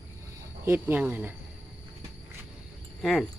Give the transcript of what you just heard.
เฮ็ดหยังอะนะ ฮั่น